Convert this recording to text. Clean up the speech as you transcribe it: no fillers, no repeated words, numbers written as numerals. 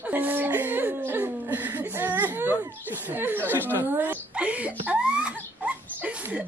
Sister.